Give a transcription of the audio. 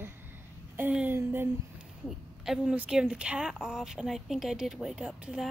And then everyone was scaring the cat off, and I think I did wake up to that.